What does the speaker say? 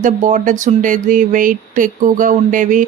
Borders ఉండేది, wait ఎక్కువగా ఉండేవి.